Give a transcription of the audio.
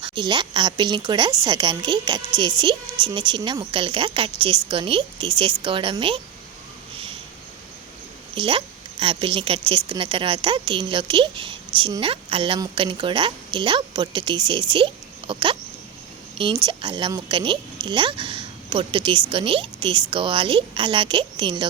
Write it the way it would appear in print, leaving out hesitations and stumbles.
ఇలా యాపిల్ని కూడా సగానికి కట్ చేసి చిన్న చిన్న ముక్కలుగా కట్ చేసుకొని తీసేసుకోవడమే. ఇలా యాపిల్ని కట్ చేసుకున్న తర్వాత దీనిలోకి చిన్న అల్లం ముక్కని కూడా ఇలా పొట్టు తీసేసి ఒక ఇంచ్ అల్లం ముక్కని ఇలా పొట్టు తీసుకొని తీసుకోవాలి. అలాగే దీనిలో.